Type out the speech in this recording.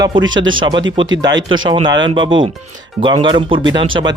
পরিষদের সভাধিপতির দায়িত্ব সহ নারায়ণবাবু। গঙ্গারামপুর বিধানসভা।